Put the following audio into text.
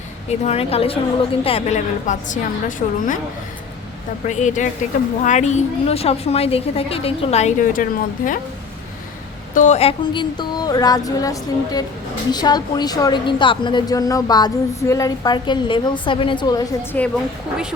এই ধরনের কালেকশনগুলো কিন্তু অ্যাভেলেবেল পাচ্ছি আমরা শোরুমে। তারপরে এটা একটা একটা ভারীগুলো সব সময় দেখে থাকি, এটা একটু লাইট ওয়েটের মধ্যে। তো এখন কিন্তু রাজ জুয়েলার্স লিমিটেড বিশাল পরিসরে কিন্তু আপনাদের জন্য বাজু জুয়েলারি পার্কের লেভেল 7-এ চলে এসেছে এবং খুবই।